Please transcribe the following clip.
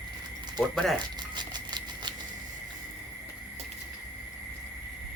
อดบ่ได้